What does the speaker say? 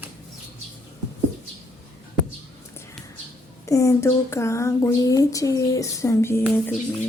သင်တို့ကငွေရေးကြေးရေးအဆင်ပြေတဲ့သူတွေ။